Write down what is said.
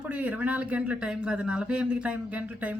24 గంటల టైం కాదు, 48 గంటల టైం.